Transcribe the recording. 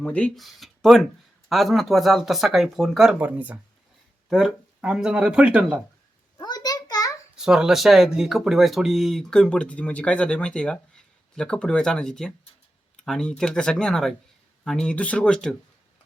मध्ये. पण आज महत्वाचा आला होता सकाळी फोन कारभारणीचा, तर आम्ही जाणार आहे फलटणला. उद्या का? स्वराला शाळेतली कपडे वाईज थोडी कमी पडते ती. म्हणजे काय झालं माहिती आहे का, तिला कपडे वाईज आणायची ती आणि तिला त्यासाठी नेणार आहे. आणि दुसरी गोष्ट.